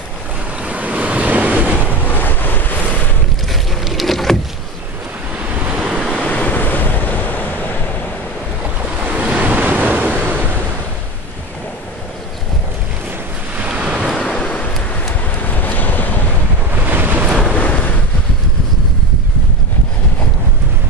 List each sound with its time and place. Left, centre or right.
0.7 s waves: right
1.9 s waves: left
3.8 s vehicle: centre
5.6 s waves: right
6.1 s waves: left
9.0 s waves: right
13.6 s waves: right
14.2 s a sound: left
15.4 s vehicle: left
16.8 s waves: right
17.6 s waves: left